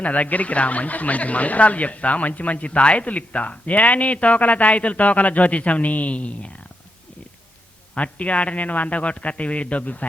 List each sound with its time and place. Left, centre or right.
0.0 s speech: left
7.9 s speech: left